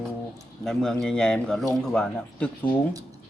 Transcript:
ในเมืองใหญ่ๆ มันก็โล่งคือว่านะ ตึกสูง